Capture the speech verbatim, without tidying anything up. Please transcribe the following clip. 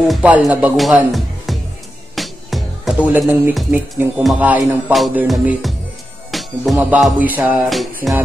Kupal na baguhan. Katulad ng mikmik, yung kumakain ng powder na milk. Yung bumababoy sa hari. Sinabi